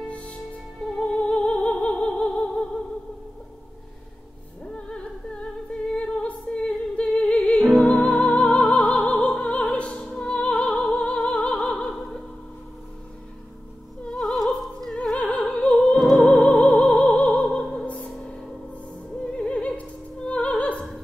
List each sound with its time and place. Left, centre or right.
0.1 s music: centre
4.6 s music: centre
7.7 s music: centre
11.4 s opera: centre
11.9 s opera: centre
14.0 s opera: centre
15.0 s opera: centre
15.7 s opera: centre
17.6 s music: centre
19.2 s opera: centre